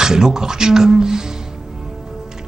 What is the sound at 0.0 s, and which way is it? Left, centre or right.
A woman's voice, right.